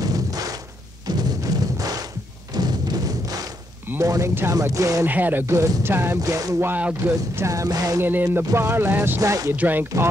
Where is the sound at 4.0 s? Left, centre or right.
Right.